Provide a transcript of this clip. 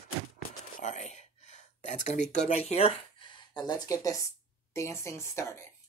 Alright, that's going to be good right here. And let's get this dancing started.